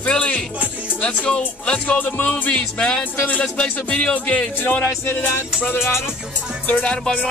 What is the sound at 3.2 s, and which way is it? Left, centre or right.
Music, left.